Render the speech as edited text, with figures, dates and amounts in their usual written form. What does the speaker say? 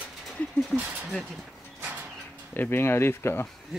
Es bien arisca.